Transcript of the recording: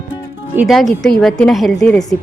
ಇದಾಗಿತ್ತು ಇವತ್ತಿನ healthy recipe.